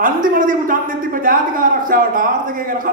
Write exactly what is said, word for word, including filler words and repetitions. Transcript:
අන්තිමට දීපු ඡන්දෙත් තිබ්බ ජාතික ආරක්ෂාවට ආර්ථිකය ගැන.